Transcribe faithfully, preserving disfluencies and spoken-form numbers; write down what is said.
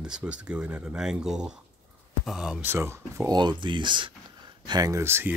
They're supposed to go in at an angle. Um, so for all of these hangers here.